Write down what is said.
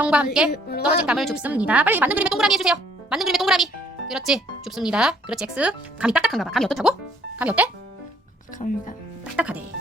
형과 함께 떨어진 감을 줍습니다. 빨리 맞는 그림에 동그라미 해주세요. 맞는 그림에 동그라미. 그렇지. 줍습니다. 그렇지. X. 감이 딱딱한가 봐. 감이 어떻다고? 감이 어때? 갑니다. 딱딱하대.